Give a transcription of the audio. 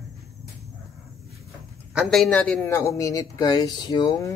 Antayin natin na uminit guys yung